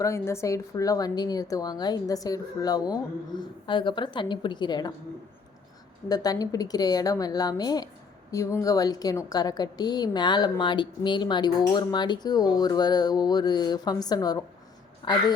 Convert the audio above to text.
அப்புறம் இந்த சைடு ஃபுல்லாக வண்டி நிறுத்துவாங்க, இந்த சைடு ஃபுல்லாகவும். அதுக்கப்புறம் தண்ணி பிடிக்கிற இடம். இந்த தண்ணி பிடிக்கிற இடம் எல்லாமே இவங்க வலிக்கணும். கரை கட்டி மேலே மாடி, மேல் மாடி, ஒவ்வொரு மாடிக்கு ஒவ்வொரு ஃபங்க்ஷன் வரும். அது.